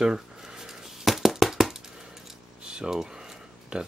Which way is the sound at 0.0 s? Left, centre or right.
Centre.